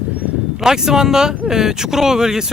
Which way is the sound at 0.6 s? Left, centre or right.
Centre.